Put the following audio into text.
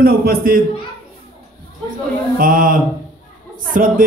उपस्थित श्रद्धेय।